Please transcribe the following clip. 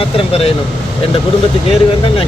മാത്രം പറയണം. എന്റെ കുടുംബത്തിൽ കയറി വന്നാൽ ഞാൻ.